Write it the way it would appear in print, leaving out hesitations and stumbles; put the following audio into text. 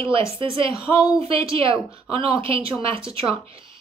There's a whole video on Archangel Metatron.